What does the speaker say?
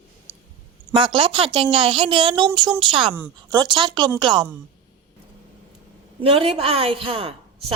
หมักและผัดยังไงให้เนื้อนุ่มชุ่มฉ่ำ รสชาติกลมกล่อม เนื้อริบอายค่ะ